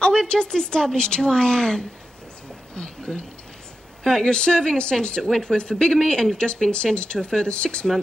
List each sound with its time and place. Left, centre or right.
0.0 s speech: left
3.1 s speech: left